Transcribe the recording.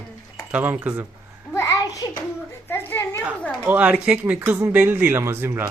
Tamam kızım. Bu erkek mi? Zaten ne o zaman? O erkek mi kızın belli değil ama Zümra.